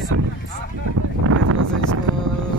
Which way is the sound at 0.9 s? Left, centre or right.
Right.